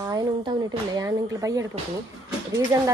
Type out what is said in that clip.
ಆಯನ ಉಂಟವನಿಟ್ಟಿಲ್ಲ ಯಾನ್ ಎಂಕ್ಲು ಬಯ್ಯಡ್ ಪೋಪುನಿ. ರೀಸನ್.